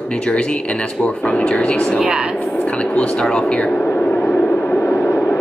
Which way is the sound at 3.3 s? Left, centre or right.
Centre.